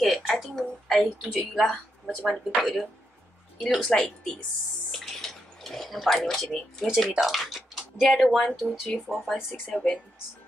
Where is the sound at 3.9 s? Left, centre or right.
Centre.